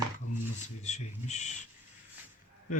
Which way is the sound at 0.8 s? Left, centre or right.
Centre.